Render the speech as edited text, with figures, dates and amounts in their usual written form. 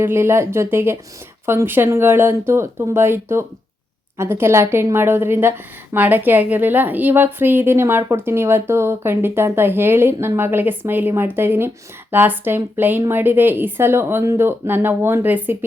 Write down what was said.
ಇರಲಿಲ್ಲ. ಜೊತೆಗೆ ಫಂಕ್ಷನ್ಗಳಂತೂ ತುಂಬ ಇತ್ತು, ಅದಕ್ಕೆಲ್ಲ ಅಟೆಂಡ್ ಮಾಡೋದ್ರಿಂದ ಮಾಡೋಕ್ಕೆ ಆಗಿರಲಿಲ್ಲ. ಇವಾಗ ಫ್ರೀ ಇದ್ದೀನಿ, ಮಾಡಿಕೊಡ್ತೀನಿ ಇವತ್ತು ಖಂಡಿತ ಅಂತ ಹೇಳಿ ನನ್ನ ಮಗಳಿಗೆ ಸ್ಮೈಲಿ ಮಾಡ್ತಾಯಿದ್ದೀನಿ. Last time plain ಮಾಡಿದೆ, ಈ ಸಲ ಒಂದು ನನ್ನ ಓನ್ ರೆಸಿಪಿ.